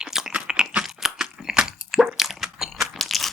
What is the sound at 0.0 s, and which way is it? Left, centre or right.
Chewing, centre.